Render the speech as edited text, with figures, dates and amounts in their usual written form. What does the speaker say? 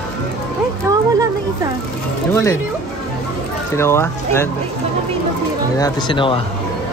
Ay, nawawala na isa. Yung alin? Si Noah? Ay, baka may masira. Hindi natin si Noah.